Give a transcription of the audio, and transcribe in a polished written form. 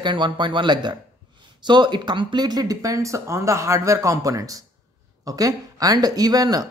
1.1, like that. So it completely depends on the hardware components. Okay, and even